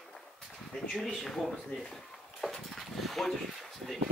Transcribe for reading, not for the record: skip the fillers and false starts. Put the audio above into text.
Да ничего лишнего, вон, посмотри. Ходишь, смотри.